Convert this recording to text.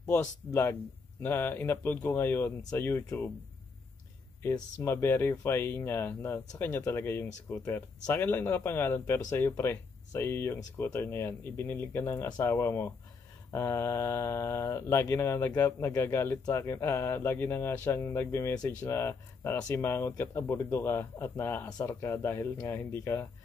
Post vlog na in-upload ko ngayon sa YouTube is ma-verify niya na sa kanya talaga yung scooter. Sa akin lang nakapangalan, pero sa iyo pre, sa iyo yung scooter na yan. Ibinili ka ng asawa mo. Lagi na nga nagagalit sa akin. Lagi na nga siyang nagme-message na nakasimangot ka at aburido ka at naaasar ka dahil nga hindi ka